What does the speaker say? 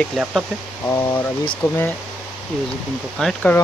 एक लैपटॉप है और अभी इसको मैं USB pin को कनेक्ट कर रहा हूँ।